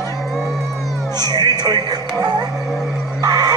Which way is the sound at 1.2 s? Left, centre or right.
Right.